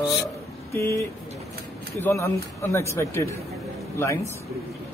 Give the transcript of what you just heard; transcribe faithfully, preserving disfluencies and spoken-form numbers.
ती is on un unexpected lines.